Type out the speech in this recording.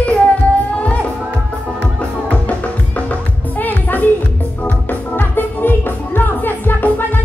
Eh, les amis, la technique, l'orchestre qui accompagne la